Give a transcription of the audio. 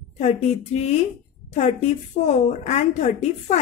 33, 34 and 35.